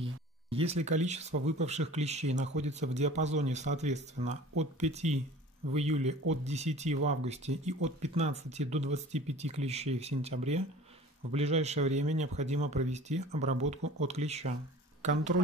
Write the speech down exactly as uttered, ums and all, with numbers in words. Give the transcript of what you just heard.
Если количество выпавших клещей находится в диапазоне соответственно от пяти в июле, от десяти в августе и от пятнадцати до двадцати пяти клещей в сентябре, в ближайшее время необходимо провести обработку от клеща. Контроль.